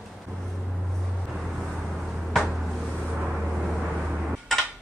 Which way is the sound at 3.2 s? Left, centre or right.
Centre.